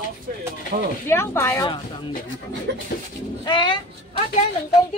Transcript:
200哦。 200。哎，啊，这2公斤。